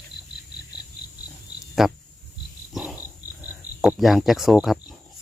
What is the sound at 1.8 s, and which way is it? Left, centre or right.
Speech, centre.